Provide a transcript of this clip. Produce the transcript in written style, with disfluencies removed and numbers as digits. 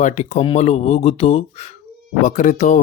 వాటి కొమ్మలు ఊగుతూ ఒకరితో.